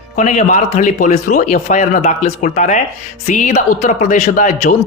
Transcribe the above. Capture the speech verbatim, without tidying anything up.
ಕೊನೆಗೆ ಮಾರತಹಳ್ಳಿ ಪೊಲೀಸರು ಎಫ್ಐಆರ್ ನ ದಾಖಲಿಸಿಕೊಳ್ತಾರೆ. ಸೀದಾ ಉತ್ತರ ಪ್ರದೇಶದ.